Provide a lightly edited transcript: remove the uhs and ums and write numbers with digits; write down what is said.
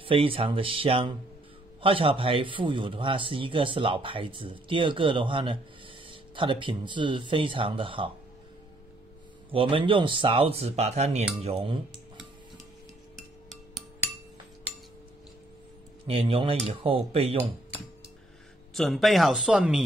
非常的香。花桥牌腐乳的话，是一个是老牌子，第二个的话呢，它的品质非常的好。我们用勺子把它碾溶，碾溶了以后备用。准备好蒜米。